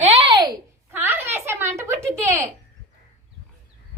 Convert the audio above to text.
ఏయ్, కారం వేసే మంట పుట్టిద్ది.